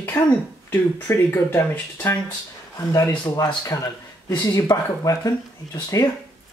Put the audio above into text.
You can do pretty good damage to tanks, and that is the Lascannon. This is your backup weapon, just here.